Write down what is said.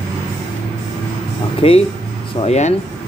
Okay, so ayan.